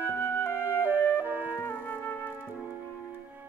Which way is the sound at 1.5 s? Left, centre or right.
Left.